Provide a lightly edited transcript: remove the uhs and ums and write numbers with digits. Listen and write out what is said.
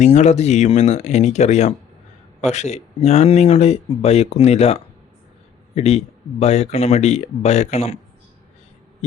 നിങ്ങളത് ചെയ്യുമെന്ന് എനിക്കറിയാം. പക്ഷേ ഞാൻ നിങ്ങളെ ഭയക്കുന്നില്ല. എടി ഭയക്കണമെടി, ഭയക്കണം.